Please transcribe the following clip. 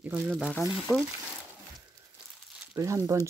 이걸로 마감하고 물 한번.